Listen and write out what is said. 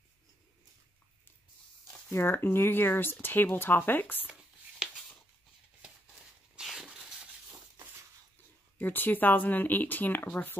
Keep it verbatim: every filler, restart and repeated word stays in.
Your New Year's table topics. Your two thousand eighteen reflections.